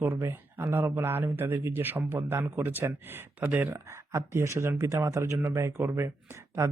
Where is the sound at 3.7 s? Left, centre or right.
Right.